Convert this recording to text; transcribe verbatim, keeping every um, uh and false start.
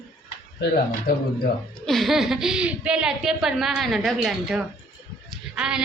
પેલામાં ઢગલું જ. પેલા પેપરમાં આહાના ઢગલા ને ઢ. આહાના.